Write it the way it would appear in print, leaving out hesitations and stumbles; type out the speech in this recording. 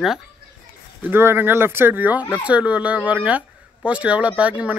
இது பாருங்க left side view. Left side பாருங்க போஸ்ட் எவ்வளோ பேக்கிங் பண்ணி.